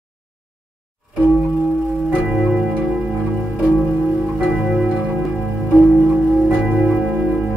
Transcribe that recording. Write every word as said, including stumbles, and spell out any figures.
(no speech)